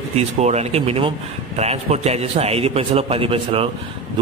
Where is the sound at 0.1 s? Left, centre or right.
Right.